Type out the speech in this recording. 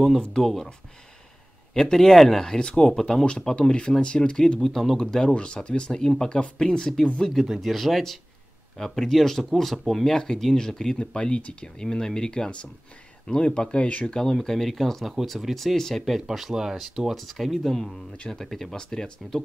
Долларов. Это реально рисково, потому что потом рефинансировать кредит будет намного дороже. Соответственно, им пока в принципе выгодно держать, придерживаться курса по мягкой денежно-кредитной политике, именно американцам. Ну и пока еще экономика американцев находится в рецессии, опять пошла ситуация с ковидом, начинает опять обостряться не только